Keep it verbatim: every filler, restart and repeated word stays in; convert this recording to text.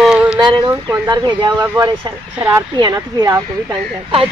मैंने ना उनको अंदर भेजा हुआ, बड़े शरारती है ना, तो फिर आपको भी तंग करते।